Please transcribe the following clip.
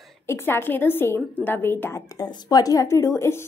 Exactly the same the way that is. What you have to do is